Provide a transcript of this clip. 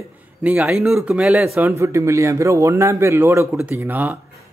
நீங்கள் 500க்கு மேலே 750 milli ஆம்பியரோ 1 ampere லோடை கொடுத்தீங்கன்னா.